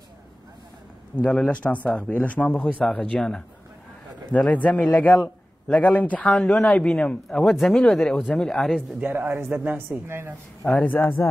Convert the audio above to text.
دەڵێ لەشتان ساغ بی، لەشمان بەخۆی ساغە گیانە. دەڵێ جەمیل لەگەڵ امتحان لۆ نایبینم. ئەوە جەمیل وەدەرێ، ئەوە جەمیل ئارێز دیارە، ئارێز دەتناسی؟ ئارێز ئازاد.